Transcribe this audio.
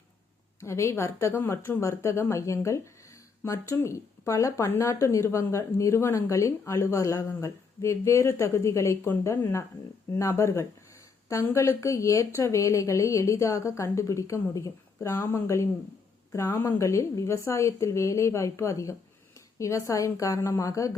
அவை வர்த்தகம் மற்றும் வர்த்தக மையங்கள் மற்றும் பல பன்னாட்டு நிறுவனங்களின் அலுவலகங்கள். வெவ்வேறு தகுதிகளை கொண்ட நபர்கள் தங்களுக்கு ஏற்ற வேலைகளை எளிதாக கண்டுபிடிக்க முடியும். கிராமங்களில் விவசாயத்தில் வேலைவாய்ப்பு அதிகம். விவசாயம் காரணமாக.